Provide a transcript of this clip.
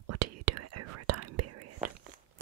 Or do you do it over a time period?